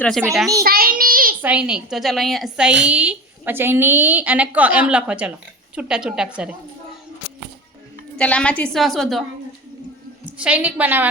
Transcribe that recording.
છે બેટા? સૈનિક. સૈનિક. તો ચલો, અહીંયા સૈ, પછી અહીં ની અને ક એમ લખો. ચલો, છૂટા છૂટા અક્ષરે. ચલો, આમાંથી સ શોધો. સૈનિક બનાવવાનું.